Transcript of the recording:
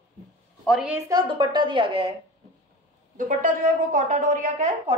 और ये इसका दुपट्टा दिया गया है। दुपट्टा जो है वो कोटा डोरिया का है।